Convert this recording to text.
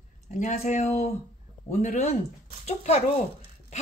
안녕하세요. 오늘은 쪽파로